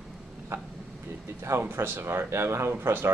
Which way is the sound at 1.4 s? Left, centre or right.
Right.